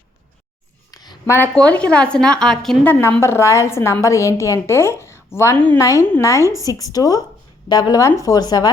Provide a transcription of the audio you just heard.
మన కోరిక రాసిన ఆ కింద నంబర్ రాయాల్సిన నంబర్ ఏంటి అంటే 199621147.